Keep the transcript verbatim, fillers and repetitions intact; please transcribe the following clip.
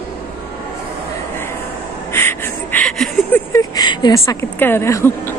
Ya, sakit ka na.